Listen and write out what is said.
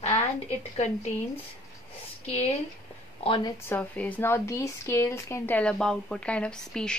And it contains scale on its surface. Now these scales can tell about what kind of species.